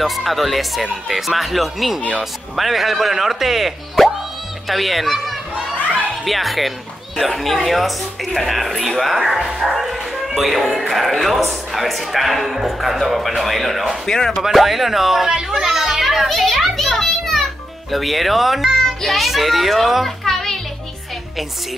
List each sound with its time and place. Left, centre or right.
0.0 s speech: centre
6.2 s speech: centre
14.0 s speech: centre
14.5 s speech: centre
15.2 s a child's voice: right
15.6 s speech: centre
16.3 s speech: centre
16.8 s children playing: centre
17.9 s speech: centre
20.2 s music: centre